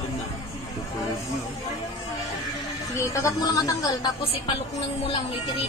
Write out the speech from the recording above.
Sige, kagat mo lang atanggal, tapos ipalukneng mo lang, iti.